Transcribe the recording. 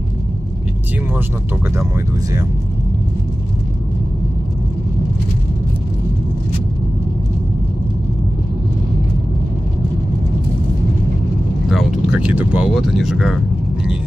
Идти можно только домой, друзья. Да, вот тут какие-то болота,